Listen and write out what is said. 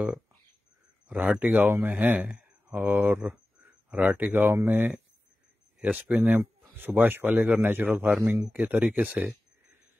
राहटी गांव में हैं और राहटी गांव में एसपी ने सुभाष पालेकर नेचुरल फार्मिंग के तरीके से।